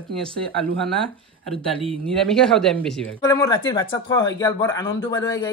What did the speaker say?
আছে আলু খানা আৰু দালি, নিৰামিষে খাওঁ দে আমি বেছিভাগ। মোৰ ৰাতিৰ ভাত চাত খোৱা হৈ গ'ল, বৰ আনন্দ পালো।